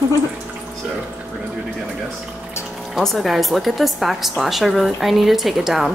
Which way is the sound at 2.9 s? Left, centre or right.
Centre.